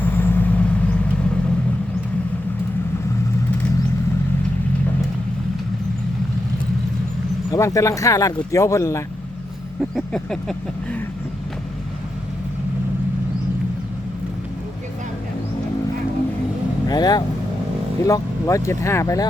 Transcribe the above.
ระวังแต่หลังคาร้านก๋วยเตี๋ยวเพิ่นล่ะ ไปแล้ว พี่ล็อก 175 ไปแล้ว